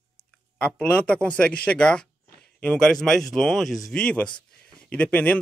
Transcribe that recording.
A planta consegue chegar em lugares mais longes, vivas, e dependendo